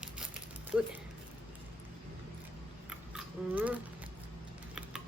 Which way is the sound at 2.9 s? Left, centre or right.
Centre.